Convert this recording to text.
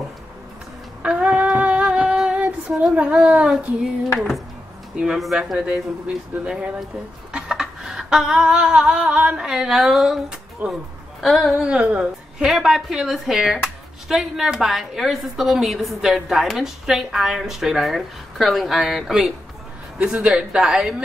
I just wanna rock you. Do you remember back in the days when people used to do their hair like this? All night long. Oh. Hair by Peerless Hair. Straightener by Irresistible Me. This is their diamond straight iron, curling iron. I mean, this is their diamond.